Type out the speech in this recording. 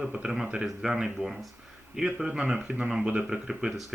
Отримати різдвяний бонус. І, відповідно, необхідно нам буде прикріпити.